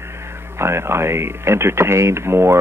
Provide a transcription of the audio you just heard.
I entertained more.